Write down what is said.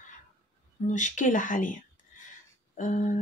مشكلة حاليا.